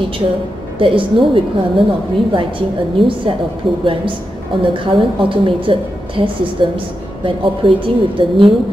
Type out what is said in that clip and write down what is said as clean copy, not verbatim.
Feature, there is no requirement of rewriting a new set of programs on the current automated test systems when operating with the new